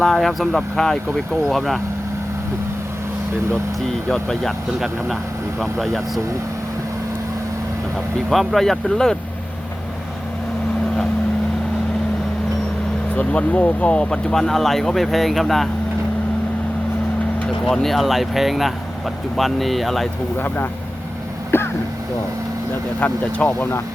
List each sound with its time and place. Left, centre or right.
0.0 s speech: centre
4.1 s speech: centre
5.5 s speech: centre
8.3 s speech: centre
13.1 s speech: centre
17.7 s speech: centre
21.5 s vehicle: left
23.0 s speech: left